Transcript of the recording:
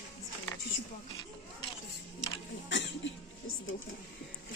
Чучупака. Здохну.